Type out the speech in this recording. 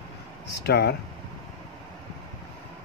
star.